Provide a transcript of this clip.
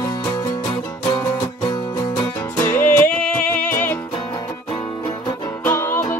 Take all the